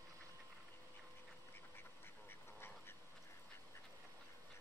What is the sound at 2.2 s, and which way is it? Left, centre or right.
Duck, left.